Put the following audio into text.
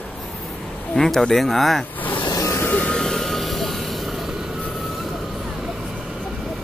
Ừ, tàu điện hả?